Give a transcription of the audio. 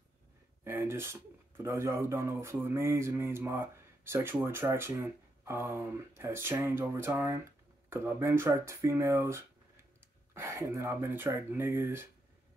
And just for those of y'all who don't know what fluid means, it means my sexual attraction has changed over time. Because I've been attracted to females, and then I've been attracted to niggas.